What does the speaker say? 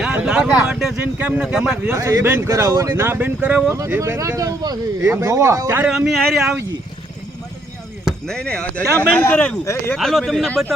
દારૂ અડ્ડે જઈને કેમ ન કહેતા વ્યસન બેન કરાવો, ના બેન કરાવો? એ બેન કરાવો. એ બેન કરાવો. ત્યારે અમે હારે આવીએ. નહીં નહીં. ક્યાં બેન કરાવ્યું? હાલો તમને બતાવો.